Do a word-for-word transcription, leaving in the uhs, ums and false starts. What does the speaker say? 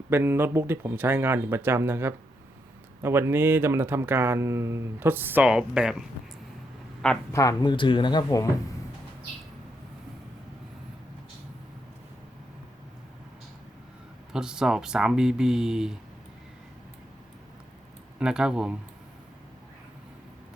เป็นโน้ตบุ๊กที่ผมใช้งานอยู่ประจำนะครับ แล้ววันนี้จะมาทำการ ทดสอบแบบ อัดผ่านมือถือนะครับผม ทดสอบ สาม บี บี นะครับผม